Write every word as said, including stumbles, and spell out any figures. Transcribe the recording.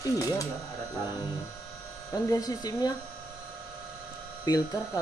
Iya. Iya, ada talangnya. Hmm. Kan dia sistemnya filter.